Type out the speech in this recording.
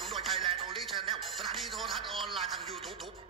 นุนโดย Thailand Only Channel สถานีโทรทัศน์ออนไลน์ทาง YouTube.